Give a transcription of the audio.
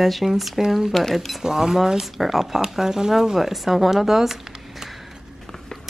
Measuring spoon, but it's llamas or alpaca, I don't know, but it's one of those.